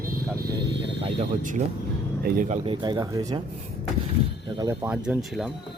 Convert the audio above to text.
কালকে এইখানে কায়দা হচ্ছিল, এই যে কালকে এই কায়দা হয়েছে। কালকে 5 জন ছিলাম।